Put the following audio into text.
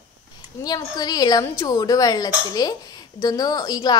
ഇനി നമുക്കൊരു ഇളം ചൂട് വെള്ളത്തിൽ ഇതൊന്ന് ഈ